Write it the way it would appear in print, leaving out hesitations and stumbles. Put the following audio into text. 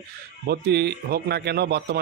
ভর্তি হোক না কেন, বর্তমান।